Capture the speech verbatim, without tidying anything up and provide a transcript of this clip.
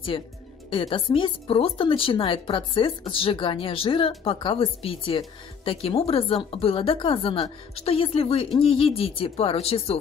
Эта смесь просто начинает процесс сжигания жира, пока вы спите. Таким образом, было доказано, что если вы не едите пару часов